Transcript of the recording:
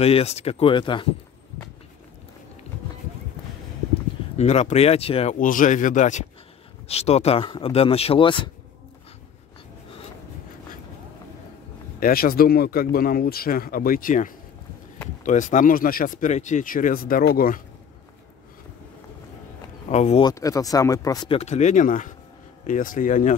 Есть какое-то мероприятие, уже, видать, что-то да началось. Я сейчас думаю, как бы нам лучше обойти. То есть нам нужно сейчас перейти через дорогу вот этот самый проспект Ленина, если я не